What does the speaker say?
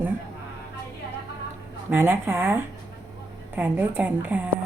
นะ มานะคะ ทานด้วยกันค่ะ